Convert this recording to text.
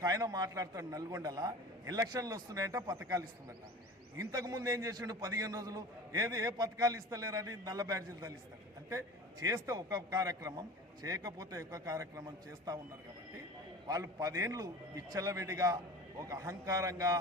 ఆయన మాట్లాడతాడు నల్గొండల ఎలక్షన్లు వస్తున్నాయంట పథకాలు ఇస్తుందట. ఇంతకుముందు ఏం చేసిండు? 15 రోజులు ఏ పథకాలు ఇస్తలేరని నల్ల బ్యాడ్జీలు తలిస్తాడు. అంటే చేస్తే ఒక కార్యక్రమం, చేయకపోతే ఒక కార్యక్రమం చేస్తూ ఉన్నారు. కాబట్టి వాళ్ళు 10 ఏళ్ళు విచ్చలవిడిగా ఒక అహంకారంగా.